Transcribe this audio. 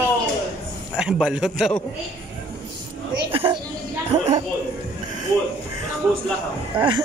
Ay, balot daw.